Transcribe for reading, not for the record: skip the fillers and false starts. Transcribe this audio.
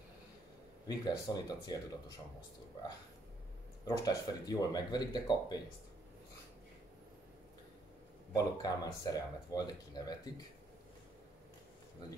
Winkler Szonita céltudatosan maszturbál. Rostás Ferit jól megverik, de kap pénzt. Balogh Kálmán szerelmet vall, de kinevetik. Az egyik.